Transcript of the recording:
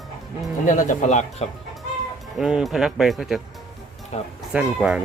อันนี้น่าจะพลักครับ เออพลักใบเขาจะ ครับ สั้นกว่า